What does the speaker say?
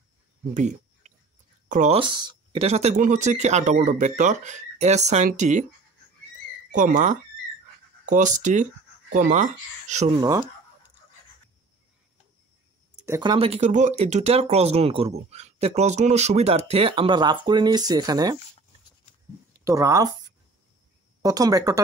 B cross, এটার সাথে গুণ হচ্ছে কি R double dot vector a sine t comma cos t comma 0। এখন আমরা কি করব? এই দুটার ক্রস গুণ করব। তো ক্রস গুণের সুবিধার্থে আমরা রাফ করে নিয়েছি এখানে। তো রাফ প্রথম ভেক্টরটা।